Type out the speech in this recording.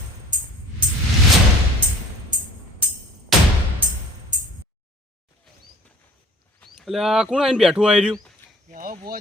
એટલે આ કોણ આઈને બેઠું આવી રહ્યું?